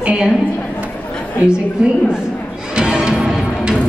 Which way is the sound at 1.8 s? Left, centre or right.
Centre.